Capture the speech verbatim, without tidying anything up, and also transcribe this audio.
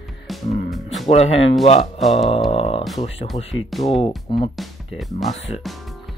うん、そこら辺は、あそうしてほしいと思ってます。